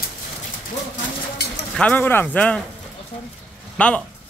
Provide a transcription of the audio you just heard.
Qani uramiz, ha? Mana.